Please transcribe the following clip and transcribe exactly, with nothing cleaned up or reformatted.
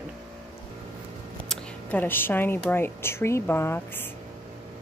Got a shiny bright tree box.